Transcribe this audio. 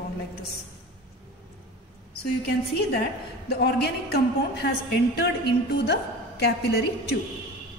Like this. So you can see that the organic compound has entered into the capillary tube.